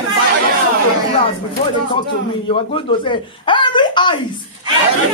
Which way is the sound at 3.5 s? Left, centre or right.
Centre.